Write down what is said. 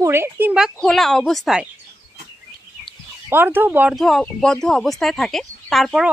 করে কিংবা খোলা অবস্থায় অর্ধবদ্ধ অবস্থায় থাকে, তারপরও।